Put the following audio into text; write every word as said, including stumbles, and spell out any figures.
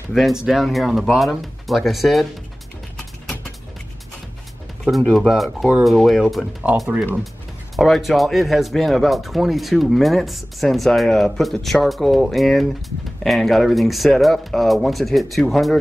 Vents down here on the bottom, like I said, put them to about a quarter of the way open, all three of them. All right, y'all, it has been about twenty-two minutes since I uh, put the charcoal in and got everything set up. Uh, once it hit two hundred,